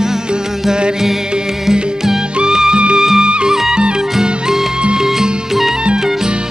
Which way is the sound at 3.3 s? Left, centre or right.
Right.